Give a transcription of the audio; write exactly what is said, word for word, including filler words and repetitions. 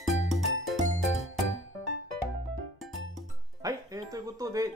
はい、えー、ということで。